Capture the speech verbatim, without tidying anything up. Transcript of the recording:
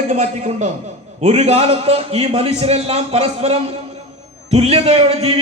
മാറ്റിക്കൊണ്ട് ഒരു കാലത്ത് ഈ മനുഷ്യരെല്ലാം പരസ്പരം തുല്യതയോടെ ജീവി.